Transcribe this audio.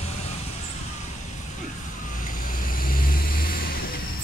(no speech)